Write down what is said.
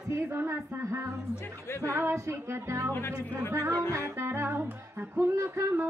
Tatizo na sahau, kwa washika dau, pesa zao na dharau, hakuna kama.